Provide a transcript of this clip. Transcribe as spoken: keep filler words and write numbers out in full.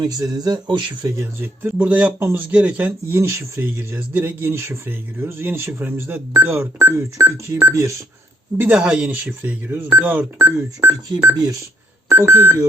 İstediğinizde o şifre gelecektir. Burada yapmamız gereken yeni şifreyi gireceğiz. Direkt yeni şifreye giriyoruz. Yeni şifremiz de dört üç iki bir. Bir daha yeni şifreye giriyoruz. dört üç iki bir. OK diyoruz.